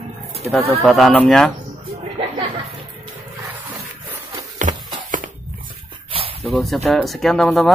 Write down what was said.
Kita coba tanamnya. Cukup sekian teman-teman.